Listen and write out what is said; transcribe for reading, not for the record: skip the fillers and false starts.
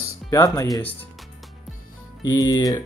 Пятна есть. И